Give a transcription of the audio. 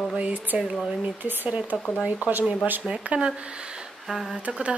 Iscedila ove mitisere, tako da i koža mi je baš mekana. Tako da.